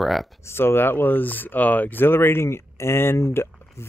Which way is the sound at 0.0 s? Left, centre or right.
Centre.